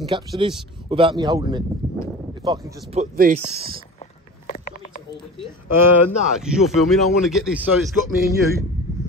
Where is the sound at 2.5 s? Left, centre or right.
Centre.